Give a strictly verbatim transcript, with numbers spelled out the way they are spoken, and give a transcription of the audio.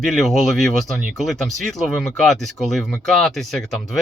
В голові в основній, коли там світло вимикатись, коли вмикатися, там двері.